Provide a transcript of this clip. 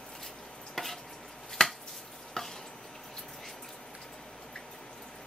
(no speech)